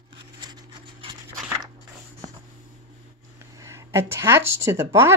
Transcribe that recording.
Attached to the bottom.